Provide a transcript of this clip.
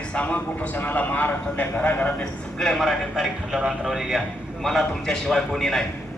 सामूहिक उपोषणाला महाराष्ट्रातल्या घराघरातले सगळे मराठी तारीख ठरल्यावर अंतरावलेली आहे. मला तुमच्याशिवाय कोणी नाही.